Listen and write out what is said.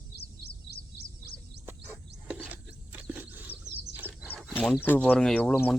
மண்புழு பாருங்கள், எவ்வளோ மண்.